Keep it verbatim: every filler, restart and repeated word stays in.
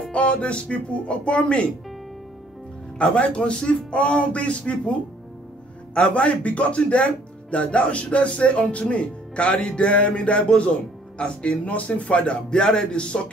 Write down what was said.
All these people upon me? Have I conceived all these people? Have I begotten them, that thou shouldest say unto me, Carry them in thy bosom, as a nursing father beareth the suckling?